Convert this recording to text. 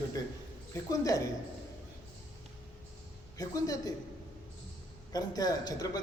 छोटे, फेकून द्या रे, फेकून द्या ते. कारण त्या छत्रपती.